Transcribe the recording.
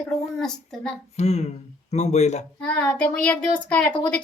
तिकडं ऊन नसतं ना. मुंबईला. हा, त्यामुळे एक दिवस काय आता उद्या.